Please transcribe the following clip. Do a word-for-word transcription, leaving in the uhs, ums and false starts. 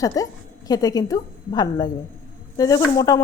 সাথে খেতে কিন্তু ভালো লাগবে। তো দেখুন মোটামুটি।